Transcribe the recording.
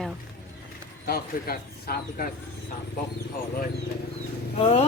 ก็คือการสาบ คือการสาบบล็อกท่อเลย เอ